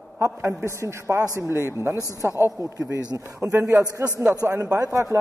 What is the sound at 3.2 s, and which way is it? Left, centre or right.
A man's voice, right.